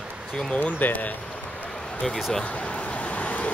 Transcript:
지금 오후인데 여기서.